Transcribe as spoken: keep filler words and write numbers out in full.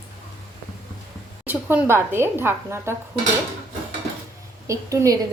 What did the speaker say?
কিছুক্ষণ বাদে ঢাকনাটা খুলে একটু নেড়ে।